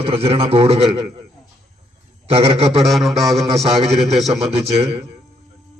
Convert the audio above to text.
പ്രചരണ ബോർഡുകൾ തകർക്കപ്പെടാനുണ്ടാകുന്ന സാഹചര്യത്തെ സംബന്ധിച്ച്.